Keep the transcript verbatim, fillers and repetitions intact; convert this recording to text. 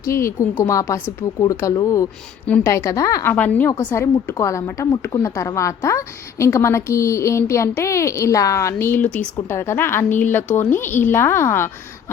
కుంకుమ, పసుపు కుడుకలు ఉంటాయి కదా, అవన్నీ ఒకసారి ముట్టుకోవాలన్నమాట. ముట్టుకున్న తర్వాత ఇంకా మనకి ఏంటి అంటే ఇలా నీళ్లు తీసుకుంటారు కదా, ఆ నీళ్ళతోని ఇలా.